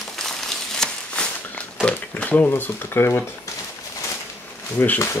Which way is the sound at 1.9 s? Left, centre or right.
Left.